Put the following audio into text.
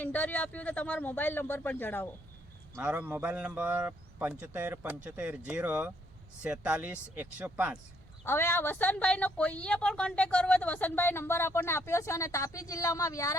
Interview આપ્યું તો તમારો મોબાઈલ નંબર પણ જણાવો. મારો મોબાઈલ નંબર 7575047105. હવે આ વસંતભાઈનો કોઈએ પણ કોન્ટેક્ટ કરવો હોય તો વસંતભાઈ નંબર આપણને આપ્યો છે અને તાપી જિલ્લામાં વ્યારા.